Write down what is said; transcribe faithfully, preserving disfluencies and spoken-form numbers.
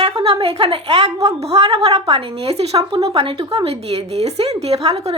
এখন আমি এখানে এক মগ ভরা ভরা পানি নিয়েছি, সম্পূর্ণ পানিটুকু আমি দিয়ে দিয়েছি। দিয়ে ভালো করে